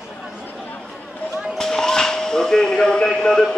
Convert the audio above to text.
Oké, nu gaan we kijken naar de